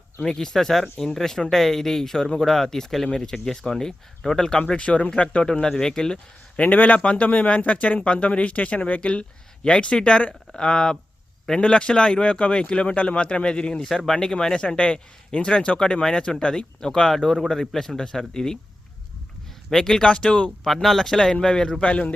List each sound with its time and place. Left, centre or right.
0.2 s a man's voice: centre
4.8 s speech: left
6.6 s a man's voice: left; by 17.2 s centre
17.2 s speech: centre
17.7 s a man's voice: centre
19.7 s a man's voice: centre
20.1 s speech: left
20.8 s a man's voice: centre; by 22.1 s left